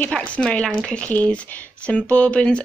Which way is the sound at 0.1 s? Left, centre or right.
Left.